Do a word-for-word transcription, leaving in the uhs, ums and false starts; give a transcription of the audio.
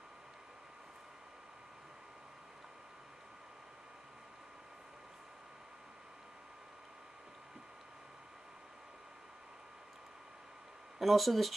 And also this